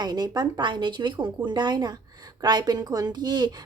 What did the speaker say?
ในบั้นปลายในชีวิตของคุณได้นะ กลายเป็นคนที่